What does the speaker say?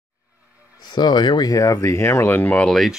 So here we have the Hammarlund Model H